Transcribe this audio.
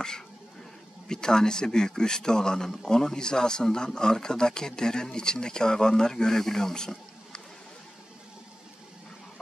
Bir tanesi büyük, üstte olanın. Onun hizasından arkadaki derenin içindeki hayvanları görebiliyor musun?